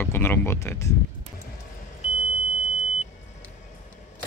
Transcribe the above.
Как он работает.